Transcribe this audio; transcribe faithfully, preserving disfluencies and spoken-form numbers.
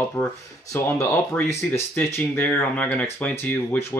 Upper. So on the upper, you see the stitching there. I'm not gonna explain to you which way.